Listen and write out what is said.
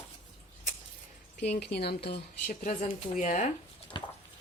Pięknie nam to się prezentuje.